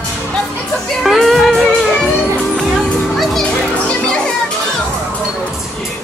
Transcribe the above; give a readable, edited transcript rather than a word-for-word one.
That's interference. I can't get it. I can't. Give me your hand.